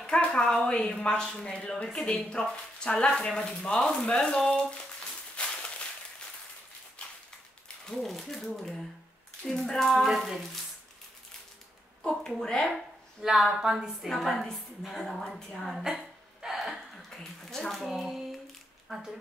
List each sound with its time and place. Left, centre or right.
0.0 s a sound: left
0.5 s a woman's voice: centre
5.4 s a sound: left
7.8 s a woman's voice: centre
12.0 s a woman's voice: centre
13.2 s speech: centre
14.0 s a woman's voice: centre
16.3 s a sound: centre
17.8 s a woman's voice: centre